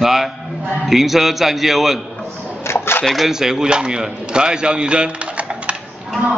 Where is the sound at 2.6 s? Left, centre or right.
Left.